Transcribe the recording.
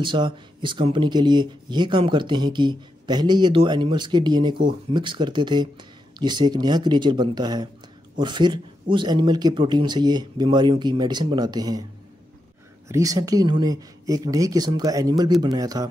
शाह इस कंपनी के लिए ये काम करते हैं कि पहले ये दो एनिमल्स के डीएनए को मिक्स करते थे, जिससे एक नया क्रिएचर बनता है, और फिर उस एनिमल के प्रोटीन से ये बीमारियों की मेडिसिन बनाते हैं। रिसेंटली इन्होंने एक नए किस्म का एनिमल भी बनाया था।